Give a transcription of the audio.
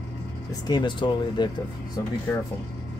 This game is totally addictive, so be careful.